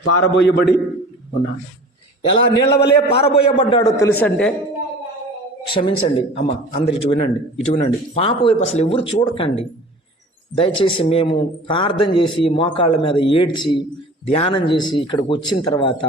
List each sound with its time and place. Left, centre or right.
0.0 s a man's voice: left
2.3 s a man's voice: left
3.3 s a man's voice: left; by 4.5 s centre
5.6 s a man's voice: left